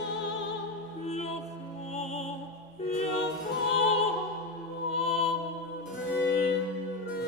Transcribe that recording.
Io fo.